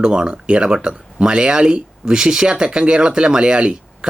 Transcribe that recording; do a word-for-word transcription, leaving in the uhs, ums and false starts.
ുമാണ് ഇടപെട്ടത്. മലയാളി, വിശിഷ്യ തെക്കൻ കേരളത്തിലെ മലയാളി.